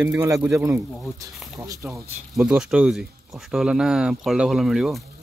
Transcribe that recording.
କେମିତି କ'ଣ ଲାଗୁଛି ଆପଣଙ୍କୁ? ବହୁତ କଷ୍ଟ ହେଉଛି। ବହୁତ କଷ୍ଟ ହେଉଛି। କଷ୍ଟ ହେଲା ନା ଫଳଟା ଭଲ ମିଳିବ।